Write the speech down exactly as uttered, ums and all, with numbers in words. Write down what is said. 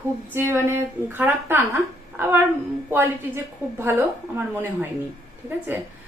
খুব যে মানে খারাপ তা না, আবার কোয়ালিটি যে খুব ভালো আমার মনে হয়নি, ঠিক আছে।